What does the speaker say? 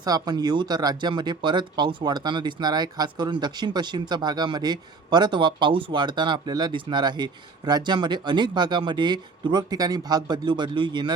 आपण येऊ तर राज्यामध्ये परत पाऊस वाढताना दिसणार आहे. खास करून दक्षिण पश्चिमच्या भागामध्ये परत पाऊस वाढताना आपल्याला दिसणार आहे. राज्यामध्ये अनेक भागामध्ये तुरळक ठिकाणी भाग बदलू बदलू येणार.